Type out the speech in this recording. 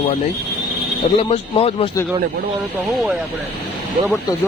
નહીં, એટલે મસ્ત મોજ મસ્તી કરવાની, ભણવાનું તો શું હોય આપણે, બરોબર? તો જો.